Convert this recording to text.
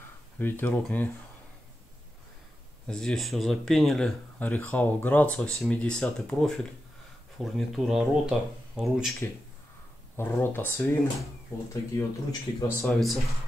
Ветерок не... Здесь все запенили. Рехау Грацио, 70 профиль. Фурнитура Рота, ручки Рота Свин. Вот такие вот ручки, красавицы.